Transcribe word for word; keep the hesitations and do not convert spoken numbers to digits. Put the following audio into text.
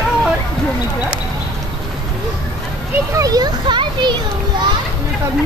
Ik ga heel hard, jongen. Je gaat.